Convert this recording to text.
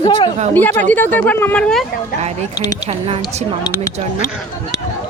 রিয়া বাজি দাও তো একবার মামার হয়ে। আর এখানে খেলনা আনছি মামামের জন্য।